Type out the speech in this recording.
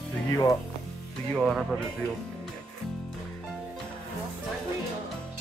次はあなたですよ。